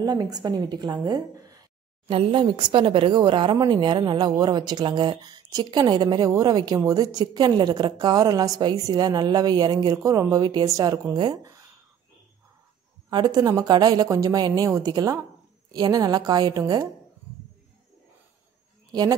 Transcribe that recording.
நல்லா மிக்ஸ் பண்ணி விட்டுக்கலாங்க. நல்லா மிக்ஸ் பண்ண பிறகு ஒரு அரை மணி நேரம் நல்லா ஊற வச்சுக்கலாங்க. சிக்கனை இதை மாதிரி ஊற வைக்கும்போது சிக்கனில் இருக்கிற காரம்லாம் ஸ்பைசிலாம் நல்லாவே இறங்கியிருக்கும், ரொம்பவே டேஸ்ட்டாக இருக்குங்க. அடுத்து நம்ம கடாயில் கொஞ்சமாக எண்ணெயை ஊற்றிக்கலாம். எண்ணெய் நல்லா காயட்டுங்க. எண்ணெய்